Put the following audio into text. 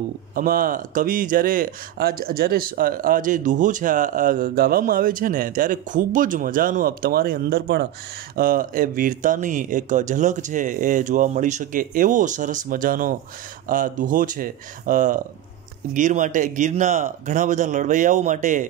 આમાં કવિ જ્યારે આ જે દુહો છે આ ગાવામાં આવે છે ને, ત્યારે ખૂબ જ મજાનું તમારી અંદર પણ એ વીરતાની એક ઝલક છે એ જોવા મળી શકે એવો સરસ મજાનો આ દુહો છે. ગીર માટે, ગીરના ઘણા બધા લડવૈયાઓ માટે.